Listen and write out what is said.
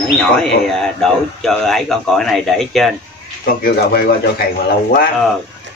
Nhỏ nhỏ thì đổ cho ấy, con còn cái này để trên. Con kêu cà phê qua cho thầy mà lâu quá.